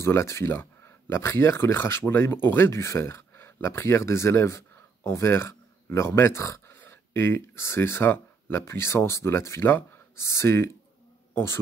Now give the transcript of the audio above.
De la tfila, la prière que les Hashmonaïm auraient dû faire, la prière des élèves envers leur maître, et c'est ça la puissance de la tfila, c'est en ce